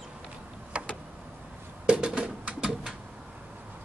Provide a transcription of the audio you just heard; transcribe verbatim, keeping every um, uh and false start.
(no speech)